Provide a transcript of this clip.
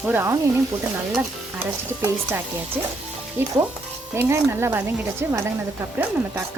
ஒரு ஆனியனையும் போட்டு நல்லா அரைச்சிட்டு பேஸ்ட் ஆக்கியாச்சு. இப்போது வெங்காயம் நல்லா வதங்கிடுச்சு. வதங்கினதுக்கப்புறம் நம்ம தக்காளி.